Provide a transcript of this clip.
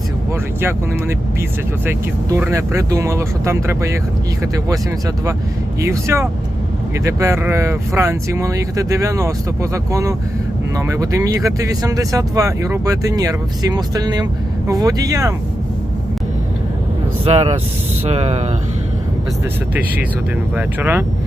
Боже, як вони мене бісять, оце якесь дурне придумало, що там треба їхати 82 і все. І тепер Франції можна їхати 90 по закону, но ми будемо їхати 82 і робити нерви всім остальним водіям. Зараз без 10 6 годин вечора.